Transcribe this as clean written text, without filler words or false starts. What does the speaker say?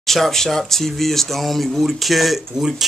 Chop Shop TV, it's the homie Woo the Kid. Woo the